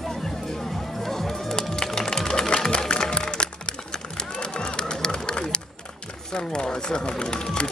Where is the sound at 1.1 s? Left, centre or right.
Centre.